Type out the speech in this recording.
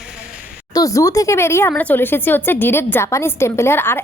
তো জু থেকে বেরিয়ে আমরা চলে এসেছি হচ্ছে ডিরেক্ট জাপানিজ টেম্পলে। আর